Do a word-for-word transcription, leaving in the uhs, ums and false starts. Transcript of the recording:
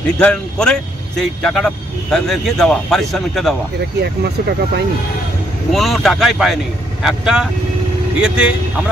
নির্ধারণ করে সেই টাকাটা তাদেরকে দেওয়া, পারিশ্রমিকটা দেওয়া। এরা কি এক মাসও টাকা পায়নি? কোনো টাকাই পায়নি। একটা ইয়েতে আমরা।